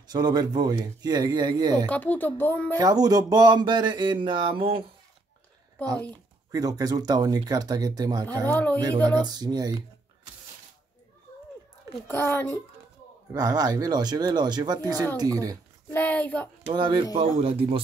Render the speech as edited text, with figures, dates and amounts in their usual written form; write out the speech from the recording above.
Solo per voi. Chi è? Chi è? Chi è? Oh, Caputo Bomber. Caputo Bomber e Namo. Poi. Ah, qui tocca esultare ogni carta che te manca. Parolo, idolo. vero, Ragazzi miei? Lucani. Vai, vai, veloce, veloce, fatti Bianco, sentire. Leiva. Non aver paura di mostrare.